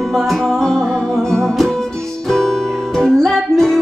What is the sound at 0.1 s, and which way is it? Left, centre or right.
Music, centre.